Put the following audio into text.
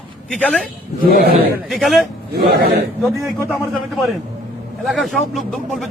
কি খেলে? কি খেলে? যদি এই কথা আমার জানাতে পারেন, এলাকার সব লোক বলবে।